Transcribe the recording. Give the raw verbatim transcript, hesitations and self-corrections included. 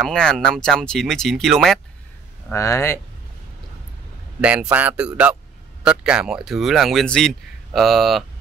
nghìn năm trăm chín mươi chín ki lô mét. Đấy. Đèn pha tự động, tất cả mọi thứ là nguyên zin. Ờ,